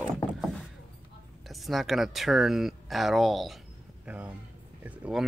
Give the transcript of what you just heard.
That's not gonna turn at all.